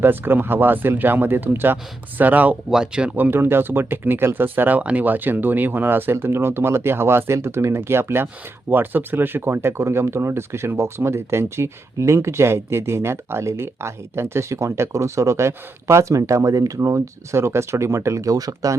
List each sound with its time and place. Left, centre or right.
0.0 s speech: right
2.6 s speech: centre
3.2 s speech: right